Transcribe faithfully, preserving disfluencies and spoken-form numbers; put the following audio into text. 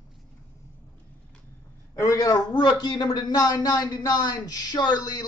And we got a rookie number to nine ninety-nine, Charlie.